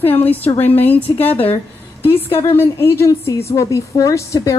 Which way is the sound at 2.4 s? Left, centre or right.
Left.